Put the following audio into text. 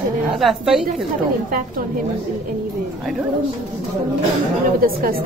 রাস্তায় খেলতো। Impact on him in any way? I don't know. Never discussed.